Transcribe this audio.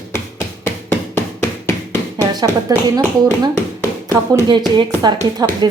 हे अशा पद्धतीनं पूर्ण थापून घ्यायची, एकसारखी थापली.